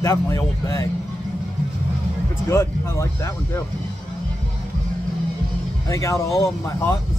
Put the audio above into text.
Definitely Old Bay. It's good. I like that one too. I think out of all of them, my hot and